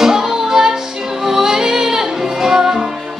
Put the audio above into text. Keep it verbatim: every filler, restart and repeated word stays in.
Oh, what you waiting for?